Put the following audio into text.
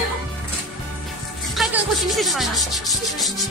カイ君こっち見せてもらいます。